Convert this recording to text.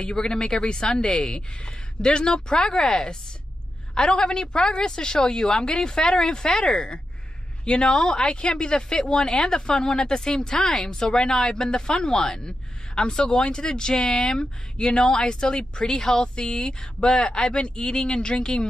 You were gonna make every Sunday. There's no progress. I don't have any progress to show you. I'm getting fatter and fatter. You know, I can't be the fit one and the fun one at the same time. So right now I've been the fun one. I'm still going to the gym. You know, I still eat pretty healthy, but I've been eating and drinking.